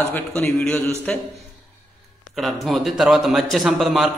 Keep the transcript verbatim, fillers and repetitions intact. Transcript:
పెట్టుకుని ఈ వీడియో చూస్తే ఇక్కడ అర్థమవుద్ది. తర్వాత మత్స్య సంపద మార్కెట్.